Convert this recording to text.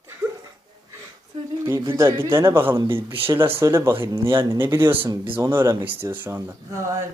Bir dene bakalım, bir şeyler söyle bakayım. Yani ne biliyorsun? Biz onu öğrenmek istiyoruz şu anda.